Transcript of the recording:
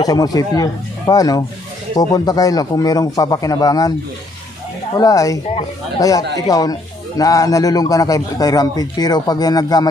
Sa munisipyo. Paano? Pupunta kayo lang kung merong papakinabangan. Wala ay. Kaya ikaw, nalulung ka na kay Rampage. Pero pag yan nagkamali